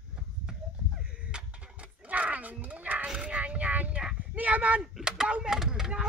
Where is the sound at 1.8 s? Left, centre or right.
Right.